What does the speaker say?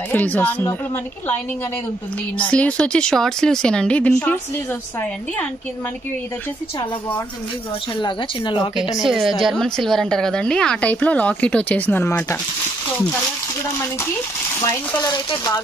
దాని లోపల మనకి లైనింగ్ అనేది ఉంటుంది. స్లీవ్స్ వచ్చి షార్ట్ స్లీవ్స్ ఏనండి దీనికి? షార్ట్ స్లీవ్స్ వస్తాయండి. అండ్ మనకి ఇది వచ్చేసి చాలా బాగుంటుంది, బ్రోచర్ లాగా చిన్న లాకెట్ అనేది. జర్మన్ సిల్వర్ అంటారు కదండి, ఆ టైప్ లో లాకెట్ వచ్చేసింది అనమాట. సో కలర్స్ కూడా మనకి వైన్ కలర్ అయితే బాగా.